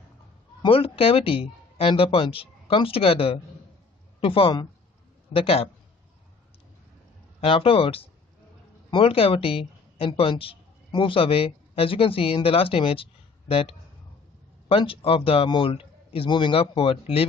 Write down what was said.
Mold cavity and the punch comes together to form the cap, and afterwards mold cavity and punch moves away. As you can see in the last image that punch of the mold is moving upward, leaving.